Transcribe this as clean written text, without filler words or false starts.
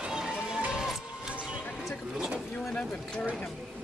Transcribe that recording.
I can take a picture of you and Evan. Carry him.